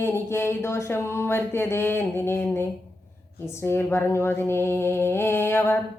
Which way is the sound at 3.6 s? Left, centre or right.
Left.